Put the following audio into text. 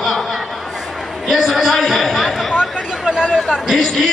ये सच्चाई है। जिसकी।